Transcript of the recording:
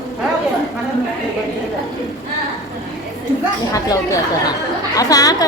मी हात लावते असं. हा, असं हा.